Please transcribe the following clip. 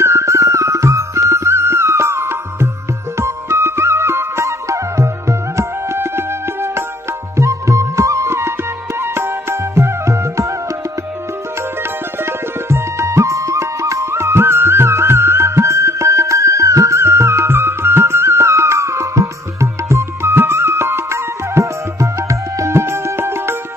(no speech)